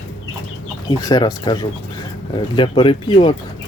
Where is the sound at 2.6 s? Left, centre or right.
Left.